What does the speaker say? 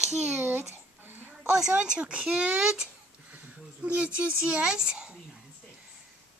Cute. Oh, aren't you cute? Yes, yes, yes.